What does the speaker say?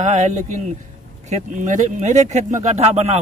है, लेकिन खेत मेरे खेत में गड्ढा बना।